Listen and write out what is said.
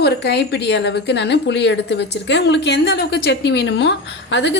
ஒரு கைப்பிடி அளவுக்கு நான் புளி எடுத்து வச்சுருக்கேன். உங்களுக்கு எந்த அளவுக்கு சட்னி வேணுமோ அதுக்கு